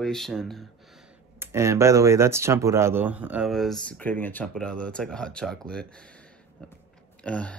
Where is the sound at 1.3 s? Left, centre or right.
Centre.